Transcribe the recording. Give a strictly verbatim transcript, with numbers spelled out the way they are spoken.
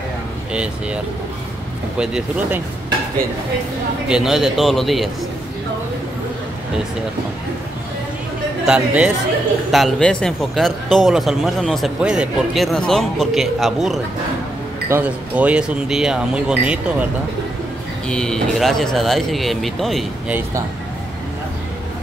Es cierto. Pues disfruten, que, que no es de todos los días. Es cierto. Tal vez, tal vez enfocar todos los almuerzos no se puede. ¿Por qué razón? Porque aburre. Entonces, hoy es un día muy bonito, ¿verdad? Y gracias a Daisy que invitó y, y ahí está.